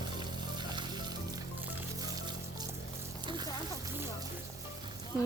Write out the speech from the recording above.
คุณสอนของสีเหลือง